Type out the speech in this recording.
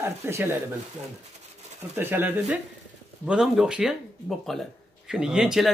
Arib tashlanadi mana. Arib tashaladida bodomga o'xshagan bo'lib qoladi. Shuni yenchiladi.